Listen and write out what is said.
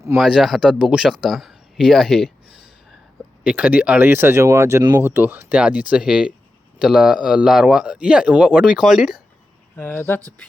माझ्या हातात बघू शकता, ही आहे एखादी अळीचा जेव्हा जन्म होतो त्या आधीचं हे त्याला larva. Yeah, what we called it? That's a